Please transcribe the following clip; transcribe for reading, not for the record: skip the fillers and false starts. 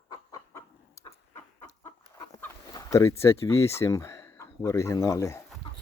38 в оригіналі.